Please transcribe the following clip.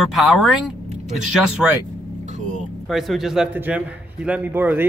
Overpowering, it's just right. Cool. All right, so we just left the gym. He let me borrow these.